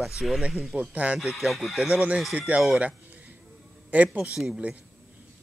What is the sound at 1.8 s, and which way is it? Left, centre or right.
Speech, centre.